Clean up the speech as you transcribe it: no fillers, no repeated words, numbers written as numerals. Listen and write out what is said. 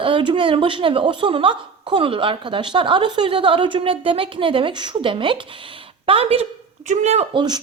Cümlelerin başına ve o sonuna konulur arkadaşlar. Ara söz ya da ara cümle demek ne demek? Şu demek. Ben bir cümle oluşturuyorum.